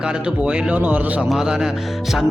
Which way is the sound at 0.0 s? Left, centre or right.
Centre.